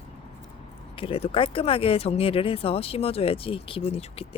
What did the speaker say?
그래도 깔끔하게 정리를 해서 심어줘야지 기분이 좋기 때문에.